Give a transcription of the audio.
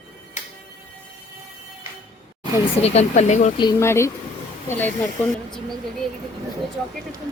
ಶ್ರೀಕಾಂತ್ ಪಲ್ಯಗಳು ಕ್ಲೀನ್ ಮಾಡಿ ಎಲ್ಲ ಇದು ಮಾಡ್ಕೊಂಡು ಜಿಮ್ಮಿಗೆ ರೆಡಿ ಆಗಿದ್ದೀನಿ. ಜಾಕೆಟ್ ಹಾಕೊಂಡು.